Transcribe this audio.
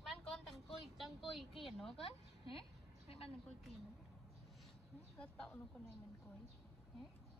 បានកូនតអង្គុយគៀននោះកូនហ៎មិនបានអង្គុយគៀននោះលើតោនោះកូនឯងមិនអង្គុយហ៎។